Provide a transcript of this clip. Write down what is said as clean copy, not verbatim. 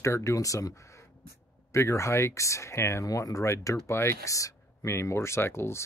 Start doing some bigger hikes and wanting to ride dirt bikes, meaning motorcycles.